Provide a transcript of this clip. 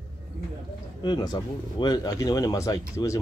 Na sabu, we, lakini we nĩ Masai, siwezi.